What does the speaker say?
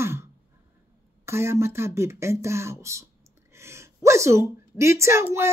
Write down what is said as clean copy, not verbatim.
Kayamata babe enter house. Wait, so the time when.